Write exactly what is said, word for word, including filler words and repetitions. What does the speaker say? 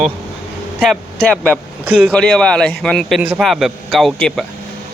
แทบแทบแบบคือเขาเรียกว่าอะไร มันเป็นสภาพแบบเก่าเก็บอะ